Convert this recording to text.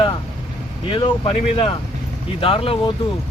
ఏదో ఒక పని మీద ఈ దారిలో పోతూ.